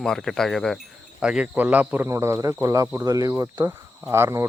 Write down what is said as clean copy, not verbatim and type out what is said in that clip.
Market ಆಗಿದೆ. ಹಾಗೆ ಕೊಲ್ಲಾಪುರ ನೋಡೋದಾದರೆ, ಕೊಲ್ಲಾಪುರದಲ್ಲಿ ಇವತ್ತು 600.